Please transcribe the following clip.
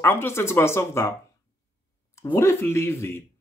I'm just saying to myself that, what if Levy